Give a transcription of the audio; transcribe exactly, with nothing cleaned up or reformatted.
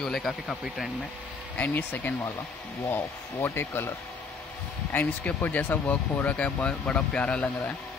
झोले काफ़ी काफ़ी ट्रेंड में। एंड ये सेकंड वाला, wow what a colour. And इसके ऊपर जैसा वर्क हो रखा है बड़ा प्यारा लग रहा है।